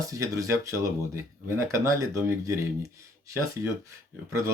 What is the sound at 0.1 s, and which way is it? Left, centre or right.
Speech, centre.